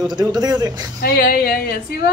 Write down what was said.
Ute, ute, ute. Ai, ai, ai, ai, siba.